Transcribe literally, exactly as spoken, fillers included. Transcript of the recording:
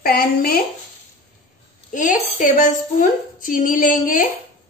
Pan में एक tablespoon चीनी लेंगे।